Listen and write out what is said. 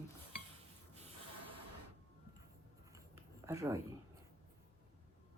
อร่อย